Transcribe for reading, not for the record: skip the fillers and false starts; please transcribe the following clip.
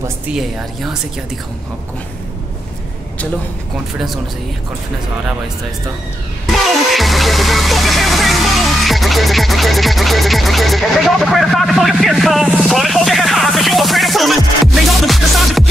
बस्ती है यार, यहाँ से क्या दिखाऊँ आपको। चलो कॉन्फिडेंस होना चाहिए, कॉन्फिडेंस आ रहा है आहिस्ता आहिस्ता।